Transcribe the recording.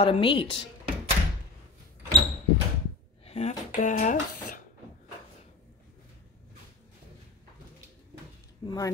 Of meat. Half bath. My